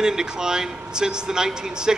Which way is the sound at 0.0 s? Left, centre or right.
Centre.